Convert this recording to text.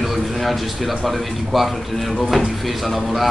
Dove bisognava gestire la palla 24 e tenere Roma in difesa a lavorare.